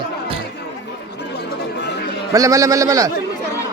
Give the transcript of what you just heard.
மெல்ல மெல்ல மெல்ல மெல்ல.